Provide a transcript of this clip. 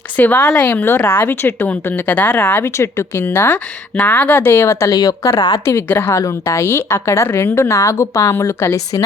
శివాలయంలో రావి చెట్టు ఉంటుంది కదా, రావి చెట్టు కింద నాగదేవతల యొక్క రాతి విగ్రహాలు ఉంటాయి. అక్కడ రెండు నాగుపాములు కలిసిన.